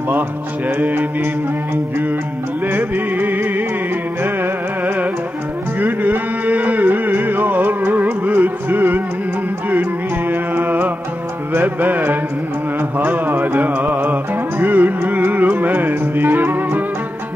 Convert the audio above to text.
Bahçenin güllerine gülüyor bütün dünya ve ben hala gülmedim.